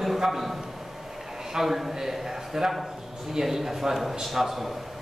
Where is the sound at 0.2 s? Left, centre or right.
Centre.